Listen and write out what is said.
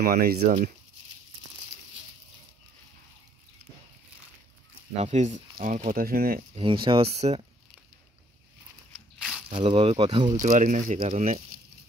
মানুষজন। নাফিজ আমার কথা শুনে হিংসা হচ্ছে, ভালোভাবে কথা বলতে পারি না সে কারণে।